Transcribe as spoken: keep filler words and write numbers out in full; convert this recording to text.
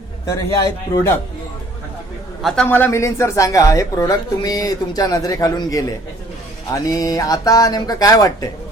तर हे आहेत प्रोडक्ट. आता मला मिलिंद सर सांगा, हे प्रोडक्ट तुम्ही तुमच्या नजरेखालून गेले आणि आता नेमकं काय वाटतंय?